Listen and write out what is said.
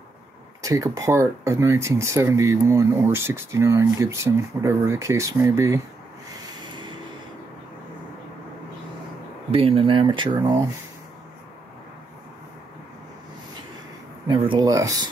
take apart a 1971 or 69 Gibson, whatever the case may be, being an amateur and all. Nevertheless.